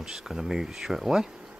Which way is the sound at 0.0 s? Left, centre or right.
Centre.